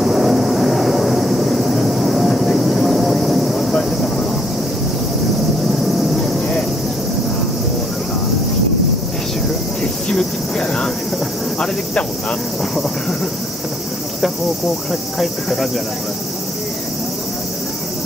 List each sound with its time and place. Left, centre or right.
0.0 s vehicle: centre
10.1 s cricket: centre
14.9 s cricket: centre